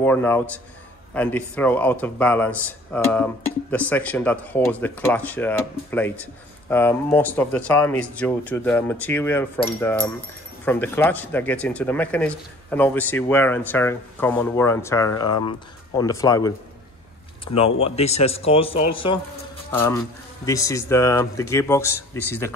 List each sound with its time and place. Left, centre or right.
0.0 s speech: centre
17.7 s a man's voice: centre
20.4 s speech: centre